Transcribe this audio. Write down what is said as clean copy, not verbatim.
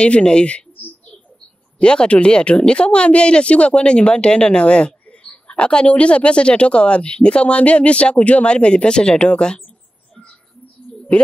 Hivi na hivi. Yeye akatulia tu. Nikamwambia ile siku ya kwenda nyumbani taenda na wewe. Akaniuliza pesa itatoka wapi? Nikamwambia mimi sitaki kujua mahali penye pesa itatoka. Vile.